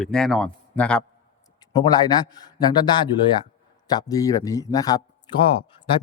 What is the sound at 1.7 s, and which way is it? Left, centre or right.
Speech, centre.